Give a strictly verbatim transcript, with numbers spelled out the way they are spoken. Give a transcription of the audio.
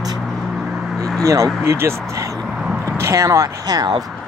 You know, you just cannot have.